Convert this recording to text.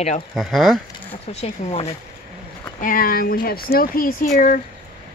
Uh-huh. That's what Shaken wanted. And we have snow peas here.